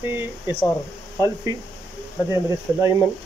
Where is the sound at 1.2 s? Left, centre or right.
Centre.